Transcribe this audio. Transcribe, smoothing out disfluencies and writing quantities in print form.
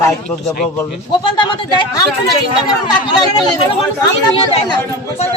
দায়িত্ব দেবো বলুন? গোপাল দা আমাদের দায়িত্ব, আপনারা চিন্তা করুন কাকে দায়িত্ব দেবেন, আমরা বলছি না। গোপাল।